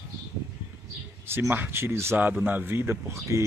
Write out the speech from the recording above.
se martirizado na vida porque